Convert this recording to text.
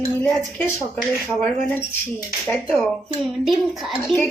মিলে আজকে সকালের খাবার বানাচ্ছি, তাই তো? ডিম।